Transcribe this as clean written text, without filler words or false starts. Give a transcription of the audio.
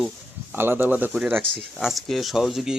আলাদা আলাদা করে রাখছি। আজকে সহযোগী।